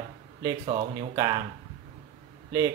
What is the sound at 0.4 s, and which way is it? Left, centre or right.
Speech, centre.